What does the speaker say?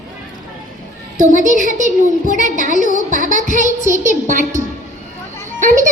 তোমাদের হাতে নুন পোড়া ডালও বাবা খাই চেটে বাটি। আমি তো।